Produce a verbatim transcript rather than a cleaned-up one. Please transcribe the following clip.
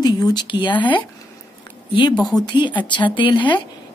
Use किया है। ये बहुत ही अच्छा तेल है।